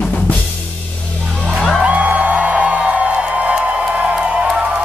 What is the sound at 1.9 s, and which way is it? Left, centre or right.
Music, right.